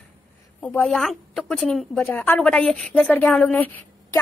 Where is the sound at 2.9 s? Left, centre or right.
Left.